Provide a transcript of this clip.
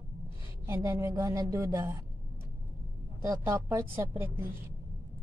And then we're gonna do the top part separately.